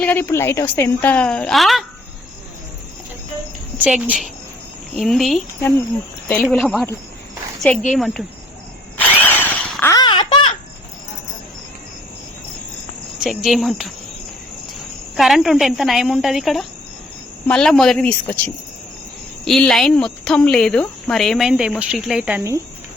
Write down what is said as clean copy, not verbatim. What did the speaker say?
కదా ఇప్పుడు లైట్ వస్తే ఎంత. చెక్ హిందీ కానీ తెలుగులో మాటలు చెక్ చేయమంటుండు. చెక్ చేయమంటు. కరెంట్ ఉంటే ఎంత నయం ఉంటుంది ఇక్కడ. మళ్ళా మొదటికి తీసుకొచ్చింది. ఈ లైన్ మొత్తం లేదు, మరి ఏమైందేమో స్ట్రీట్ లైట్ అన్ని.